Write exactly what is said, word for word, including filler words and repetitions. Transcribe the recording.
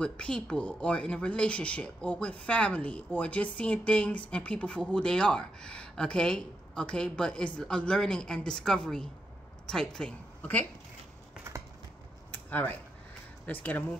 With people or in a relationship or with family or just seeing things and people for who they are. Okay? Okay, but it's a learning and discovery type thing. Okay? All right. Let's get a move.